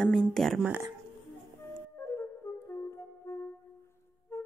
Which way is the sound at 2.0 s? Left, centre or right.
Left.